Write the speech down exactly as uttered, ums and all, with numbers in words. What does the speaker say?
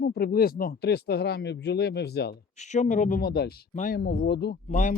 Ну, приблизно триста грамів бджоли ми взяли. Що ми робимо далі? Маємо воду, маємо.